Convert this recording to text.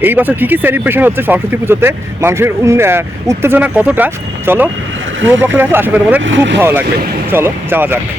এই বছর কী কী সেলিব্রেশন হচ্ছে সরস্বতী পুজোতে, মানুষের উত্তেজনা কতটা, চলো পুরো ব্লগটা দেখো, আশা করি তোমাদের খুব ভালো লাগবে। চলো যাওয়া যাক।